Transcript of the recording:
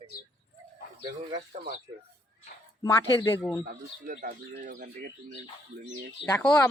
বেগুন গাছটা মাঠে। মাঠের বেগুন। দাদু ছিল, দাদুদের ওখান থেকে তুলে তুলে নিয়ে এসে। দেখো।